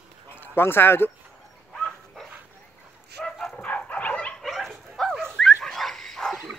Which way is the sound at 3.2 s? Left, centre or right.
Centre.